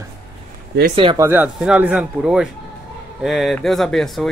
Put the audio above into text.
E é isso aí, rapaziada. Finalizando por hoje. Deus abençoe.